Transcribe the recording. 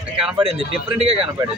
కనపడింది, డిఫరెంట్ గా కనపడింది.